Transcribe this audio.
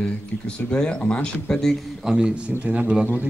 kiküszöbölje. A másik pedig, ami szintén ebből adódik,